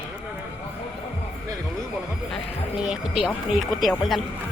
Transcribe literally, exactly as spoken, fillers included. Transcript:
อ่ะนี่ก๋วยเตี๋ยวนี่ก๋วยเตี๋ยวเหมือนกัน